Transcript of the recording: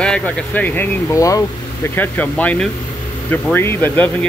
Bag, like I say, hanging below to catch a minute debris that doesn't get